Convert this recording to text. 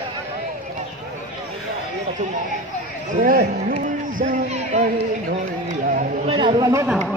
Đây là nốt nào.